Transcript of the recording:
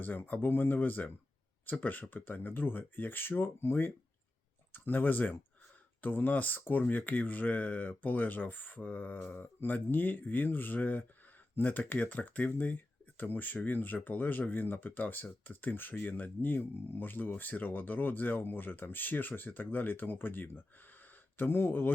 Веземо або ми не веземо. Це перше питання. Друге, якщо ми не веземо, то в нас корм, який вже полежав на дні, він вже не такий атрактивний, тому що він вже полежав, він напитався тим, що є на дні, можливо, сіроводород взяв, може, там ще щось і так далі, і тому подібне. Тому